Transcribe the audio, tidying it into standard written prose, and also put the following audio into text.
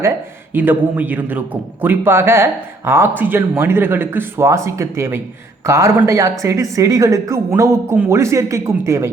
இந்த பூமி இருந்திருக்கும். குறிப்பாக ஆக்சிஜன் மனிதர்களுக்கு சுவாசிக்க தேவை, கார்பன் டை ஆக்சைடு செடிகளுக்கு உணவுக்கும் ஒளி சேர்க்கைக்கும் தேவை.